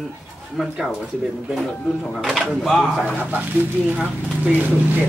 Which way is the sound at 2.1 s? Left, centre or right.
Centre.